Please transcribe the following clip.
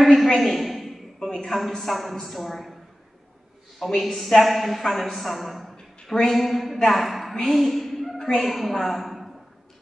Are we bringing when we come to someone's door? When we step in front of someone, bring that great, great love.